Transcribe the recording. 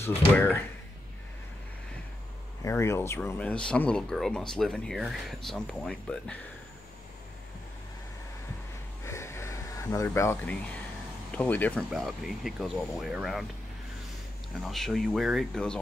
This is where Ariel's room is. Some little girl must live in here at some point, but another balcony, totally different balcony. It goes all the way around, and I'll show you where it goes.